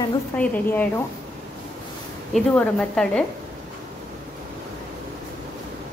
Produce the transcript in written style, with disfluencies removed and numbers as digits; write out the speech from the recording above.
Fry ready ஆகிடும். இது ஒரு மெத்தடு.